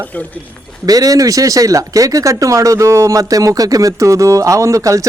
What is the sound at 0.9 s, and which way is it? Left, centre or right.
Speech, right.